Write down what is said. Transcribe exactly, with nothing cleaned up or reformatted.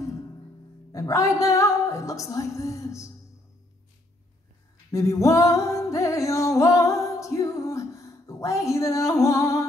And right now it looks like this. Maybe one day I'll want you the way that I want.